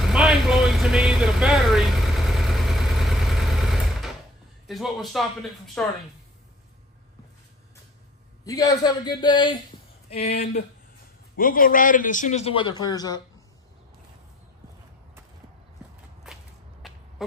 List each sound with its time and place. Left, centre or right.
0.0 s vehicle: centre
4.6 s speech: centre
8.5 s a man's voice: centre
10.2 s a man's voice: left; by 13.2 s centre
16.3 s whip: centre
16.8 s a sound: centre